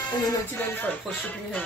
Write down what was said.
Only $19.95 plus shipping and handling.